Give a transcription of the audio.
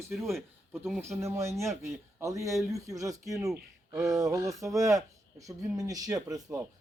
Сереги, тому що немає ніякої. Але я Ілюхі вже скинув голосове, щоб він мені ще прислав.